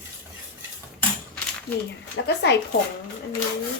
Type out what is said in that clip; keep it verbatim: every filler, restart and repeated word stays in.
นี่ค่ะ แล้วก็ใส่ผงอันนี้